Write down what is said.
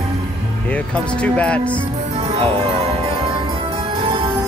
Here comes Two Bats. Oh.